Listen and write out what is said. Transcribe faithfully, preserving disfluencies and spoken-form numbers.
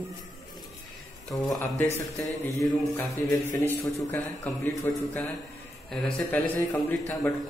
तो आप देख सकते हैं कि ये रूम काफ़ी वेल फिनिश्ड हो चुका है, कंप्लीट हो चुका है। वैसे पहले से ही कंप्लीट था, बट।